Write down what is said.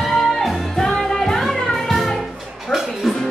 Die, die, die, die, die. Herpes.